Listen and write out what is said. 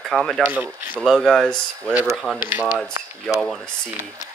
Comment down below, guys, whatever Honda mods y'all want to see.